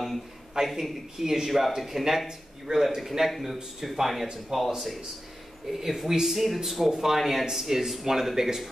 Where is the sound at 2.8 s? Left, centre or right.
Centre.